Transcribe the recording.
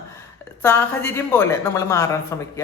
സാഹചര്യം പോലെ നമ്മൾ മാറാൻ ശ്രമിക്കുക.